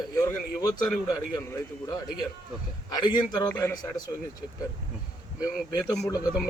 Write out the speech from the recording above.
ఎవరికైనా ఇవ్వచ్చు అని కూడా అడిగాను, రైతు కూడా అడిగాను. అడిగిన తర్వాత ఆయన సాటిస్ఫైగా చెప్పారు. మేము బేతంపూడిలో గతంలో